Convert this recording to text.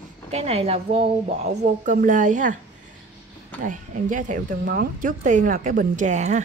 Cái này là vô bộ vô cơm lê ha. Đây, em giới thiệu từng món. Trước tiên là cái bình trà ha.